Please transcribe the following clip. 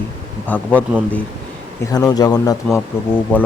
ভাগবত মন্দির। এখানেও জগন্নাথ মহাপ্রভু,